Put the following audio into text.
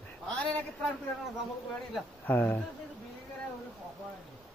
ആനയൊക്കെ ഇത്ര അടുത്ത് കേറണം, നമുക്ക് പേടിയില്ല. ആ. ഇത് ഭീകര ഒരു.